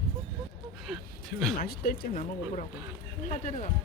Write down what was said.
맛있다 했잖아, 먹어보라고. 파 들어가.